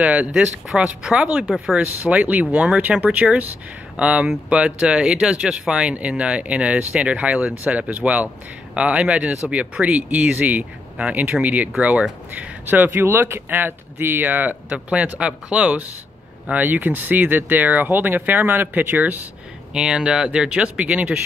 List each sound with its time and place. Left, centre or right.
0.0 s speech: right
0.3 s speech: centre; by 14.6 s right
14.7 s speech: centre
19.7 s speech: centre